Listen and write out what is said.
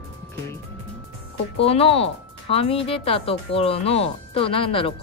OK。ここのはみ出たところのと、なんだろう。